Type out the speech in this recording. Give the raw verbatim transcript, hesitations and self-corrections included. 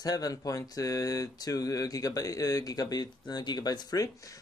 seven point two gigabyte, uh, gigabit, uh, gigabytes free.